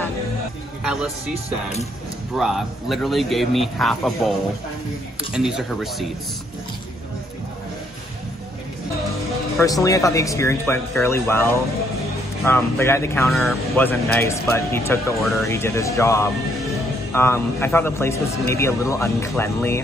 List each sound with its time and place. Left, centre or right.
2.3 s speech: centre
5.3 s speech: centre
9.6 s speech: centre